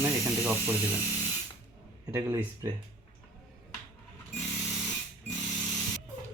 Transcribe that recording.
এখান থেকে অফ করে দেবেন। এটা গেলো স্প্রে।